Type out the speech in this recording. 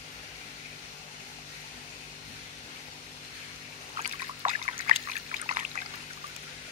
(no speech)